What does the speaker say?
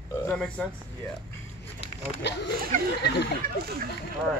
Does that make sense? Yeah. Okay. All right.